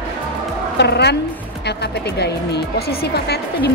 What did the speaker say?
Peran LKP3 ini, posisi Pak Tetek itu di